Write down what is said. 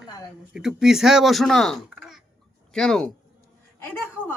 একটু পিছায় বসো না কেন? এই দেখো।